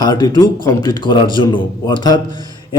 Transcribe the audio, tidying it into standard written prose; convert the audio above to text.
32 complete করার জন্য। অর্থাৎ।